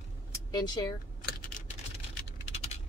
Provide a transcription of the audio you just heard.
And share.